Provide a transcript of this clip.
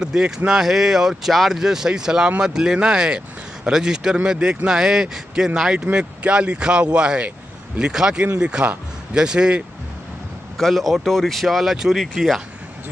देखना है और चार्ज सही सलामत लेना है। रजिस्टर में देखना है कि नाइट में क्या लिखा हुआ है, लिखा कि नहीं लिखा। जैसे कल ऑटो रिक्शा वाला चोरी किया।